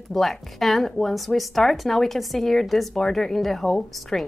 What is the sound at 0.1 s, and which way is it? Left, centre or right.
A woman's voice, centre.